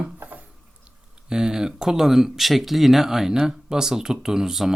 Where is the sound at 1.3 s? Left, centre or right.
Centre.